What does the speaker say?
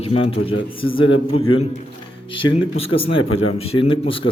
Ercüment Hoca. Sizlere bugün şirinlik muskasına yapacağım. Şirinlik muskası.